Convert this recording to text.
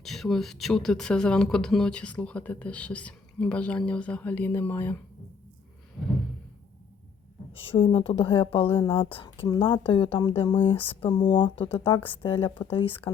Чути це зранку до ночі, слухати теж щось бажання взагалі немає. Щойно тут гепали над кімнатою, там, де ми спимо, тут і так стеля потріскана.